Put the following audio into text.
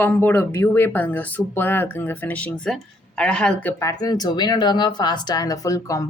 காம்போட வியூவே பாருங்கள், சூப்பராக இருக்குங்க. ஃபினிஷிங்ஸு அழகாக இருக்குது பேட்டர்ன். ஸோ வேணுன்றவங்க ஃபாஸ்ட்டாக இந்த ஃபுல் காம்போ.